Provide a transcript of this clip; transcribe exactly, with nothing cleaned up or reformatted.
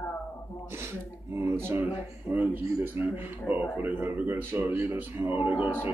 In Jesus' name, oh, for the Holy Ghost, Jesus, Holy Ghost.